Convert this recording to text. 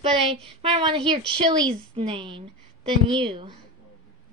But I might want to hear Chili's name than you.